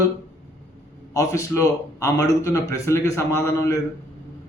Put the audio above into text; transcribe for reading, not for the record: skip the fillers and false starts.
ఆఫీస్లో ఆమె అడుగుతున్న ప్రశ్నలకి సమాధానం లేదు.